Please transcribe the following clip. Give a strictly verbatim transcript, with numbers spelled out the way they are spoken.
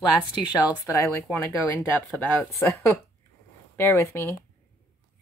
Last two shelves that I like want to go in depth about, so bear with me.